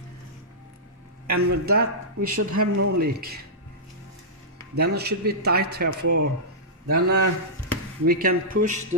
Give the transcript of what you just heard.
And with that, we should have no leak. Then it should be tight here for, then we can push.